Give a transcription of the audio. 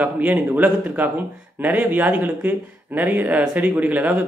ஏன் இந்த உலகத்திற்காகவும் நிறைய வியாதிகளுக்கு நிறைய செடி கொடிகள், அதாவது.